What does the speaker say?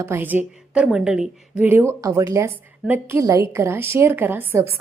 पाहिजे. तर मंडळी, व्हिडिओ आवडल्यास नक्की लाईक करा, शेअर करा, सबस्क्राईब.